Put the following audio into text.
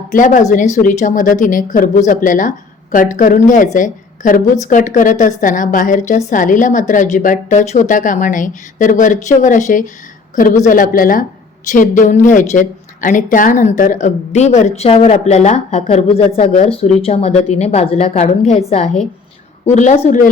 आतल्या बाजूने सुरीच्या मदतीने खरबूज आपल्याला कट करून घ्यायचं आहे. खरबूज कट करत असताना बाहेरच्या सालीला मात्र अजिबात टच होता कामा नाही, तर वरचेवर असे खरबुजाला आपल्याला छेद देऊन घ्यायचे आणि त्यानंतर अगदी वरच्यावर आपल्याला हा खरबुजाचा गर सुरीच्या मदतीने बाजूला काढून घ्यायचा आहे. उरला सुरलेला.